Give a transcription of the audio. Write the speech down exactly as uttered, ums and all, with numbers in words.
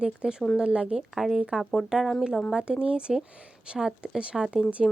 দেখতে সুন্দর লাগে। আর এই কাপড়টার আমি লম্বাতে নিয়েছি সাত সাত ইঞ্চি।